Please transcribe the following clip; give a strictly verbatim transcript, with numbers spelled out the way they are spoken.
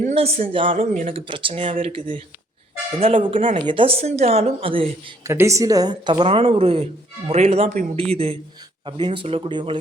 என்ன செஞ்சாலும் எனக்கு பிரச்சனையாகவே இருக்குது. எந்த அளவுக்குன்னா நான் எதை செஞ்சாலும் அது கடைசியில் தவறான ஒரு முறையில் தான் போய் முடியுது அப்படின்னு சொல்லக்கூடியவங்களுக்கு.